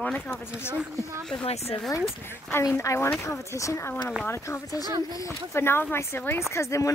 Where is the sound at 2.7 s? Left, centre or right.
Left.